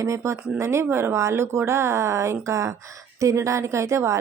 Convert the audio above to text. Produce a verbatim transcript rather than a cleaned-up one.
అయిపోతుందని మరి వాళ్ళు కూడా ఇంకా తినడానికి అయితే వాళ్ళు.